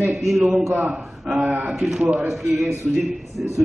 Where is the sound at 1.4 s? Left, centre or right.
Right.